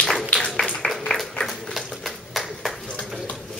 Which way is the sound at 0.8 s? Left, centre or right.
Centre.